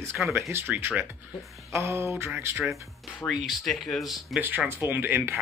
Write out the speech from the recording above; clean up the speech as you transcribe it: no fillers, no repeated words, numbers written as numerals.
It's kind of a history trip. Oh, drag strip, pre-stickers, mistransformed in